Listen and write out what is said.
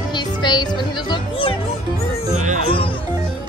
His face when he was like,